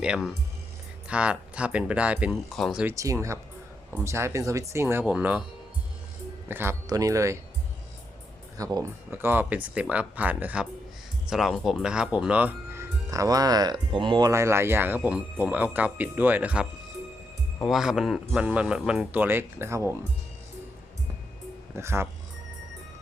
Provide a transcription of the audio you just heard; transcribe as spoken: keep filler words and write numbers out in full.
แอมป์ ถ้าถ้าเป็นไปได้เป็นของ switching นะครับ ผมใช้เป็น switching นะครับผมเนาะ นะครับ ตัวนี้เลย นะครับผมแล้วก็เป็น step up ผ่านนะครับ สำหรับของผมนะครับผมเนาะ ถามว่าผมโมอะไรหลายอย่างครับผมผมเอากาวปิดด้วยนะครับ เพราะว่ามันมันมันมันมันตัวเล็กนะครับผม นะครับ